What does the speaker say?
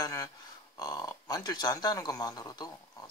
만질 줄 안다는 것만으로도.